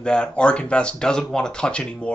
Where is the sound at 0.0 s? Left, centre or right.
Left.